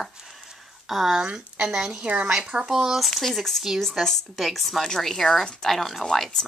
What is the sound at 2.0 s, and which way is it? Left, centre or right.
Speech, right.